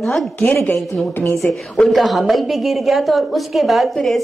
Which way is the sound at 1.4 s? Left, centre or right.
Centre.